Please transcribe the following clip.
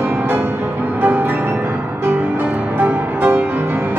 (no speech)